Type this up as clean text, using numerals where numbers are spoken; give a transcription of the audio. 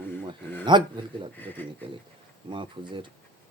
মোহিনী নাক ভেলকিলা কুদরতি নিকালি মাহফুজের।